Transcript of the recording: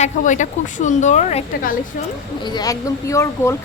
দেখাবো এটা খুব সুন্দর একটা কালেকশন, এই যে একদম পিওর গোল্ড।